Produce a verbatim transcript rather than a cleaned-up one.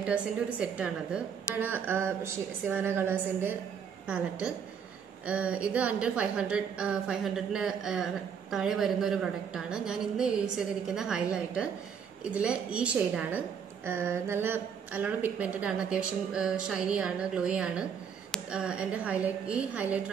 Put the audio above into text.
ഹൈലൈറ്റേഴ്സിന്റെ ഒരു സെറ്റാണത്. ആണ് Sivana കളേഴ്സിന്റെ palette. ഇത് under five hundred five ഹൺഡ്രഡിന് താഴെ വരുന്ന ഒരു പ്രൊഡക്റ്റാണ്. ഞാൻ ഇന്ന് യൂസ് ചെയ്തിരിക്കുന്ന ഹൈലൈറ്റ് ഇതിലെ ഈ ഷെയ്ഡാണ്. നല്ല നല്ലോണം പിഗ്മെൻറ്റഡ് ആണ്, അത്യാവശ്യം ഷൈനി ആണ്, ഗ്ലോയി ആണ്. എന്റെ ഹൈലൈറ്റ് ഈ ഹൈലൈറ്റർ.